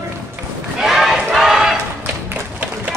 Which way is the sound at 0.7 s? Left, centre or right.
Centre.